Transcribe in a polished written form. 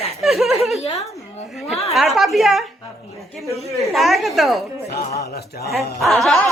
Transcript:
আর পাপিয়া একদম।